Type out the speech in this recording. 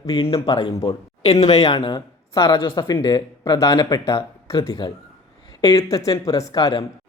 വീണ്ടും പറയുമ്പോൾ എന്നിവയാണ് സാറ ജോസഫിന്റെ പ്രധാനപ്പെട്ട കൃതികൾ. എഴുത്തച്ഛൻ പുരസ്കാരം.